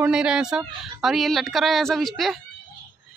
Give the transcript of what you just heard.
नहीं रहे हैं सब, और ये लटक रहे हैं सब इस पे।